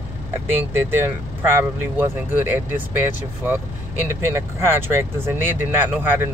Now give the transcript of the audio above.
I think that they probably wasn't good at dispatching for independent contractors, and they did not know how to